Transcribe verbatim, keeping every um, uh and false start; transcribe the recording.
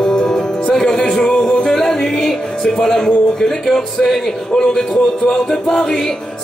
Cinq heures du jour ou de la nuit, c'est pas l'amour que les cœurs saignent au long des trottoirs de Paris.